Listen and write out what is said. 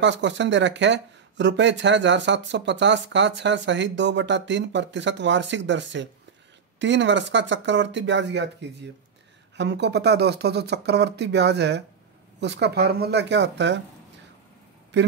पास question दे रखे है, रुपये 6,750 का 6 सहित 2/3% वार्षिक दर से 3 वर्ष का चक्रवृद्धि ब्याज ज्ञात कीजिए। हमको पता है दोस्तों, जो चक्रवृद्धि ब्याज है उसका फार्मूला क्या होता है,